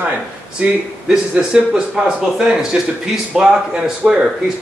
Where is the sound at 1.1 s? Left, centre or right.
Centre.